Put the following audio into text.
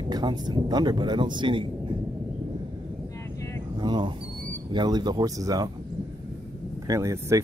Constant thunder, but I don't see any. I don't know. We gotta leave the horses out. Apparently it's safe.